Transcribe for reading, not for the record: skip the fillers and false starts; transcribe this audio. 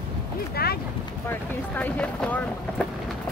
Verdade. O parquinho está em reforma.